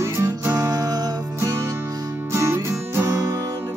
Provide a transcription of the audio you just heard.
You love me? Do you want to